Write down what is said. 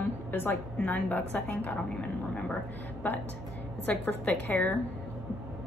It was like $9, I think. I don't even remember. But it's like for thick hair.